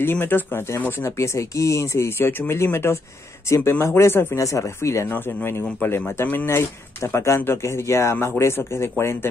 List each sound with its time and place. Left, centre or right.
0.0 s speech: left
1.2 s speech: left
4.4 s speech: left
5.8 s speech: left